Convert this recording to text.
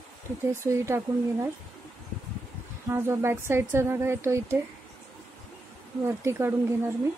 तिथे सुई टाकून घेणार. हा जो बॅक साईडचा धागा आहे तो इथे वरती काढून घेणार मी.